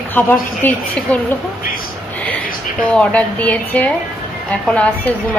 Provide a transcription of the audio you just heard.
খাবার খেতে ইচ্ছে করলো, তো অর্ডার দিয়েছে, এখন আসছে।